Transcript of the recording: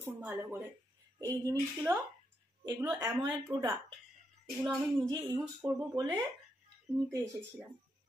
ভালো করে এই জিনিসগুলো, এগুলো অ্যামওয়ের প্রোডাক্ট, এগুলো আমি নিজে ইউজ করব বলে নিতে এসেছিলাম।